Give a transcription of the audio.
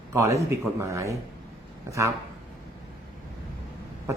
ก่อนและที่ผิดกฎหมาย นะครับ